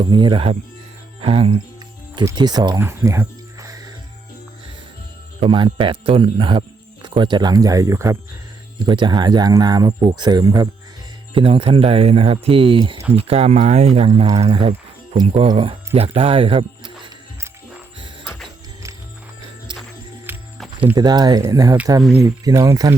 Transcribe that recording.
ตรงนี้แหละครับ ห้าง จุดที่2นี่ครับ ประมาณ8ต้นนะครับ ก็จะหลังใหญ่อยู่ครับ นี่ก็จะหายางนามาปลูกเสริมครับ พี่น้องท่านใดนะครับ ที่มีก้าไม้ยางนานะครับ ผมก็อยากได้ครับ เป็นไปได้นะครับ ถ้ามีพี่น้องท่าน